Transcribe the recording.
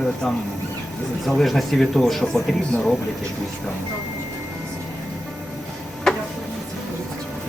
Там, в залежності від того, що потрібно, роблять якусь там. Дякую.